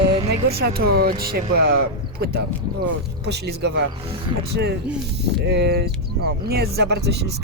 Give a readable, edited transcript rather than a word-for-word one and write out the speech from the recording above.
Najgorsza to dzisiaj była płyta, bo poślizgowa. Znaczy, no, nie jest za bardzo śliska.